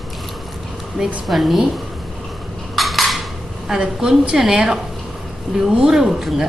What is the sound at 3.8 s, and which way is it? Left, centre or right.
A woman's voice, centre.